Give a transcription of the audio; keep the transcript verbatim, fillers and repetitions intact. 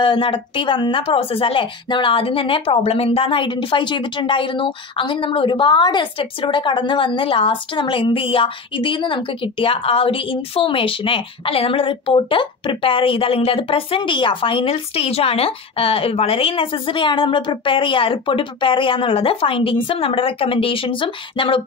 നടത്തി വന്ന പ്രോസസ്സ് അല്ലേ? നമ്മൾ ആദ്യം തന്നെ പ്രോബ്ലം എന്താണെന്ന് ഐഡന്റിഫൈ ചെയ്തിട്ടുണ്ടായിരുന്നു. അങ്ങനെ നമ്മൾ ഒരുപാട് സ്റ്റെപ്സിലൂടെ കടന്ന് വന്ന് ലാസ്റ്റ് നമ്മൾ എന്ത് ചെയ്യുക, ഇതിൽ നിന്ന് നമുക്ക് കിട്ടിയ ആ ഒരു ഇൻഫോർമേഷനെ അല്ലേ നമ്മൾ റിപ്പോർട്ട് പ്രിപ്പയർ ചെയ്ത് അല്ലെങ്കിൽ അത് പ്രസൻറ്റ് ചെയ്യുക. ഫൈനൽ സ്റ്റേജ് ആണ്, വളരെ നെസസറി ആണ് നമ്മൾ പ്രിപ്പയർ ചെയ്യുക, റിപ്പോർട്ട് പ്രിപ്പയർ ചെയ്യുക എന്നുള്ളത്. ഫൈൻഡിങ്സും നമ്മുടെ റെക്കമെൻഡേഷൻസും നമ്മൾ.